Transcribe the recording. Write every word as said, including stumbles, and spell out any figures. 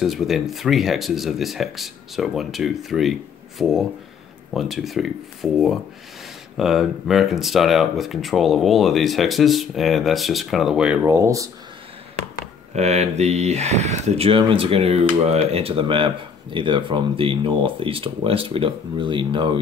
Within three hexes of this hex. So one, two, three, four. One, two, three, four. Uh, Americans start out with control of all of these hexes, and that's just kind of the way it rolls. And the, the Germans are going to uh, enter the map either from the north, east, or west. We don't really know.